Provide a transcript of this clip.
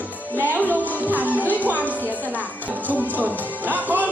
แล้วลงมือทำด้วยความเสียสละชุมชน นคร